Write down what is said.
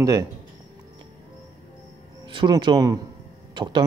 근데 술은 좀 적당히.